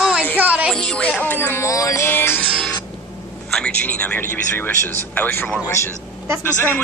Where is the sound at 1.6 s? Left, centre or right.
Left.